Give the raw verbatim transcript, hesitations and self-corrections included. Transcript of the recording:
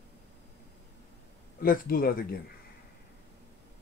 Let's do that again.